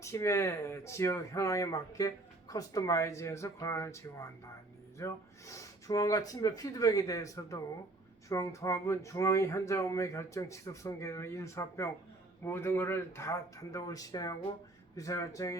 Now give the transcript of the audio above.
팀의 지역 현황에 맞게 customize해서 권한을 제공한다는 얘기죠. 중앙과 팀별 피드백에 대해서도 중앙통합은 중앙이 현장 업무의 결정, 지속성 개선, 인수합병 모든 것을 다 단독으로 실행하고 의사결정에.